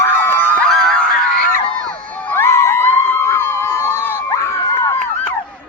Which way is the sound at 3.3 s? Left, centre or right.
Left.